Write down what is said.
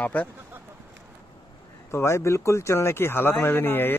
पे। तो भाई बिल्कुल चलने की हालत में भी नहीं है ये।